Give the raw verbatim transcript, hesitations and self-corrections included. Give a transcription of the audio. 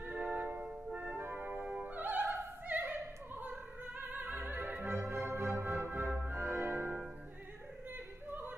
(no speech)